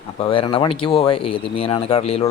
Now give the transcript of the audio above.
അപ്പോൾ വരണ പണിക്ക് പോവാ. ഏത് മീനാണ് കടലിലുള്ള.